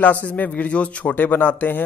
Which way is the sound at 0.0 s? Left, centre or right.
Left.